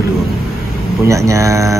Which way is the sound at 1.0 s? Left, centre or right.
Centre.